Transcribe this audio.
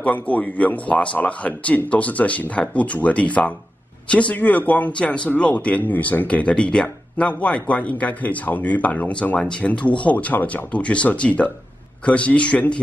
观过于圆滑，少了狠劲，都是这形态不足的地方。其实月光既然是漏点女神给的力量，那外观应该可以朝女版龙神丸前凸后翘的角度去设计的。可惜玄田。